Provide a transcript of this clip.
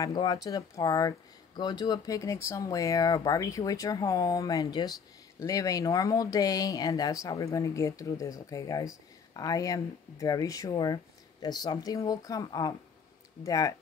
Go out to the park, go do a picnic somewhere, barbecue at your home, and just live a normal day. And that's how we're going to get through this, okay, guys? I am very sure that something will come up that